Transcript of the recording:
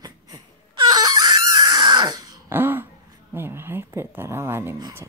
¡Ah! Me vas a despertar a Vale, muchacho.